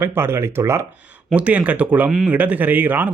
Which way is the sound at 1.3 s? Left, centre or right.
Centre.